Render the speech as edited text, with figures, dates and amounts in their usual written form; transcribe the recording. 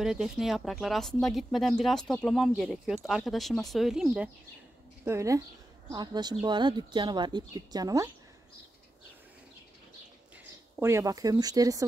Böyle defne yaprakları. Aslında gitmeden biraz toplamam gerekiyor. Arkadaşıma söyleyeyim de böyle. Arkadaşım bu arada dükkanı var. İp dükkanı var. Oraya bakıyor. Müşterisi.